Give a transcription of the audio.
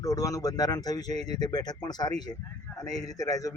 દોડવાનું બંધારણ થયું છે, એ જ રીતે બેઠક પણ સારી છે અને એ જ રીતે રાઇઝોબિયમ.